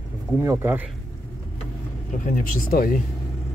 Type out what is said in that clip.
W gumiokach. Trochę nie przystoi.